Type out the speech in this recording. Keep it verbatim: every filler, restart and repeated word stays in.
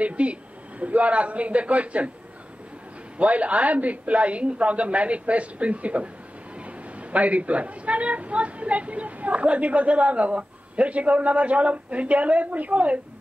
You are asking the question, while I am replying from the manifest principle. My reply. कधी कसं रागावं हे शिकवणारा शाळा विद्यालय पुष्कळ आहे.